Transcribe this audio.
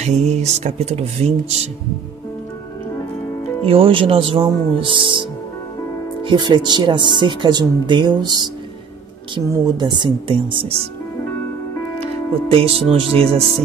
Reis, capítulo 20. E hoje nós vamos refletir acerca de um Deus que muda sentenças. O texto nos diz assim: